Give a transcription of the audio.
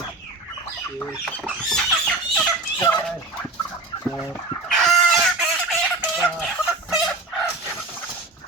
3, 4, 5।